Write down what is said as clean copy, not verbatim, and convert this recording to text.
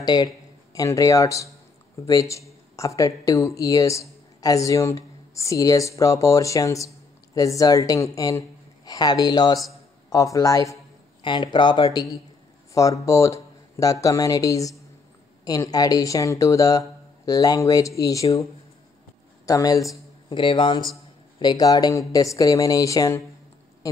In riots, which after 2 years assumed serious proportions, resulting in heavy loss of life and property for both the communities. In addition to the language issue, Tamils' grievance regarding discrimination.